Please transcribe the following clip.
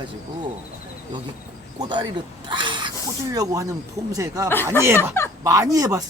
가지고 여기 꼬다리를 딱 꽂으려고 하는 폼새가 많이 해봤어.